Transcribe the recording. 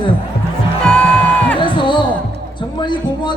그래서 정말 이 고모아.